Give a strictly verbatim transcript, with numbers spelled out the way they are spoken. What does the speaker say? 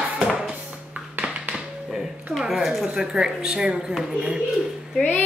Yeah. Come on. All right, put the cre- shaving cream in there. Three.